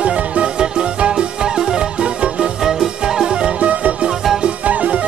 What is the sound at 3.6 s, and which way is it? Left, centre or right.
Music, right.